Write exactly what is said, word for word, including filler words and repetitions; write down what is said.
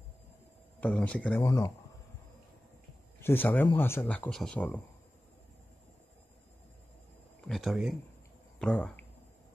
Perdón, si queremos no. Si sabemos hacer las cosas solos. Está bien, prueba.